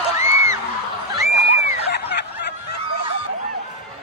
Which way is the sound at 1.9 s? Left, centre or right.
Left.